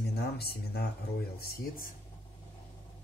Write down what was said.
Семенам семена Royal Seeds.